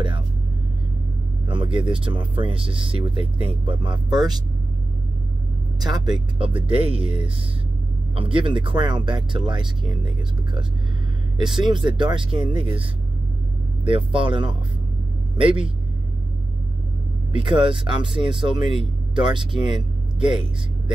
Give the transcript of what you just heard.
Out. And I'm gonna give this to my friends just to see what they think. But my first topic of the day is I'm giving the crown back to light-skinned niggas, because it seems that dark-skinned niggas, they're falling off. Maybe because I'm seeing so many dark-skinned gays.